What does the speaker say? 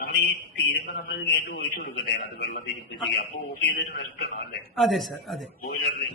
നമ്മൾ ഈ തീരുമ്പോ നമ്മൾ വീണ്ടും ഒഴിച്ചു കൊടുക്കണ്ടേ അത് വെള്ളം തീരുമ്പോഴത്തേക്ക്? അപ്പൊ ഓഫ് ചെയ്തിട്ട് നിർത്തണം അല്ലേ? അതെ സാർ, അതെ. ബോയിലറിൽ.